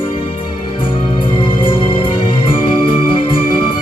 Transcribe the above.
(no speech)